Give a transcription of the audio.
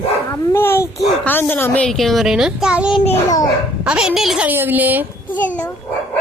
അമ്മയായിക്ക്. ആ, എന്താണ് അമ്മ കഴിക്കണം പറയണ? ചളിയുണ്ടല്ലോ. അപ്പൊ എന്റെ കയ്യിൽ ചളിയാവില്ലേ? ഇല്ലല്ലോ.